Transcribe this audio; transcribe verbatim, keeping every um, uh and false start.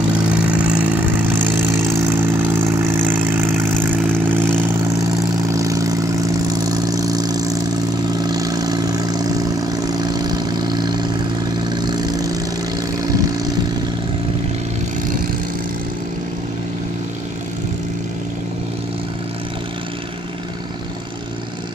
(no speech)